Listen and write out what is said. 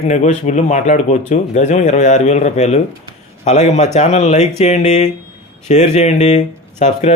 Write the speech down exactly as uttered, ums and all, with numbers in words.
Negotiable, మాట్లాడుకోవచ్చు. గజం ఇరవై ఆరు వేల రూపాయలు. అలాగే మా ఛానల్ లైక్ చేయండి, షేర్ చేయండి, సబ్స్క్రైబ్.